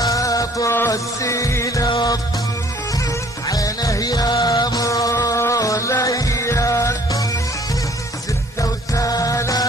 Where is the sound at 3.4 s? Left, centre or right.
Left.